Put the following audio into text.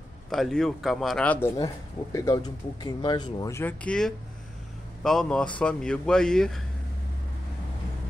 Tá ali o camarada, né? Vou pegar o de um pouquinho mais longe aqui. Tá o nosso amigo aí.